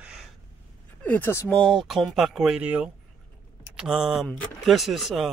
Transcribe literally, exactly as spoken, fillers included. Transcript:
It's a small compact radio. Um, this is uh,